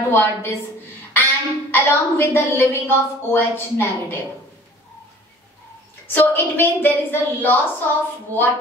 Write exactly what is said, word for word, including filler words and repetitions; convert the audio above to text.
Toward this and along with the leaving of O H negative. So it means there is a loss of water.